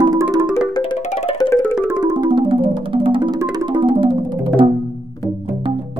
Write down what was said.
(no speech)